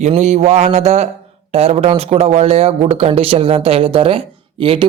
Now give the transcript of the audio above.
ಇನ್ನು ಈ ವಾಹನದ ಟೈರ್ ಬಟನ್ಸ್ ಕೂಡ ಒಳ್ಳೆಯ ಗುಡ್ ಕಂಡೀಷನ್ ಅಂತ ಹೇಳಿದ್ದಾರೆ. 80.